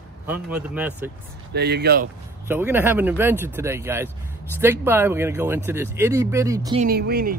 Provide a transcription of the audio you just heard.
Hunting with the Messicks. There you go. So we're gonna have an adventure today, guys. Stick by, we're gonna go into this itty bitty teeny weeny